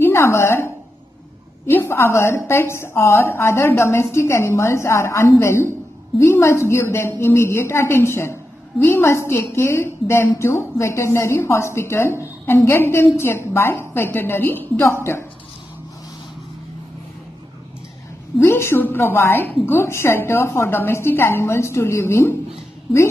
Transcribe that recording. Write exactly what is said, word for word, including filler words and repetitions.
In our, if our pets or other domestic animals are unwell, we must give them immediate attention. We must take care them to veterinary hospital and get them checked by veterinary doctor. We should provide good shelter for domestic animals to live in. We